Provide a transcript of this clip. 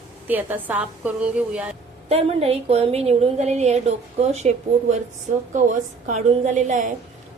ती आता साफ करून घेऊया. तर मंडळी, कोळंबी निवडून झालेली आहे. डोकं, शेपूट, वरचं कवच काढून झालेलं आहे.